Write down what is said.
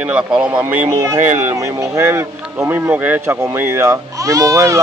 Las palomas, mi mujer, lo mismo que echa comida, mi mujer.